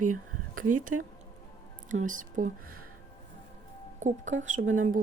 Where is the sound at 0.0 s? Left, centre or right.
Right.